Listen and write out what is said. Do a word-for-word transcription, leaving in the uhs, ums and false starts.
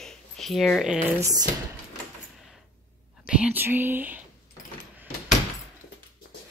Here is a pantry.